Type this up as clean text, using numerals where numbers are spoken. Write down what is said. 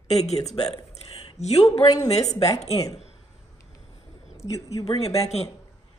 It gets better. You bring this back in. You bring it back in.